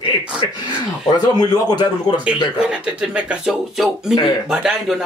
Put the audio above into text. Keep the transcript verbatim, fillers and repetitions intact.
Unasema mwili wako tayari ulikuwa Ilikuwa unatetemeka. Inatetemeka. So so mimi Eh. baadaye ndio.